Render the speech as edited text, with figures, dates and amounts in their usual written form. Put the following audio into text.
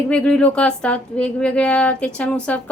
वेगवेगळी लोकं असतात, वेगवेगळ्या त्याच्यानुसार.